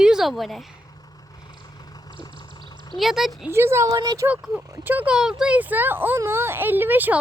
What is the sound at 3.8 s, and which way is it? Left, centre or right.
Speech, right.